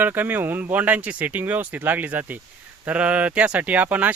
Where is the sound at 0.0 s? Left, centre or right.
Right.